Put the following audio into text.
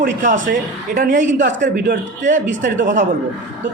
পরীক্ষা আছে, এটা নিয়েই কিন্তু আজকের ভিডিওতে বিস্তারিত কথা বলবো। তো।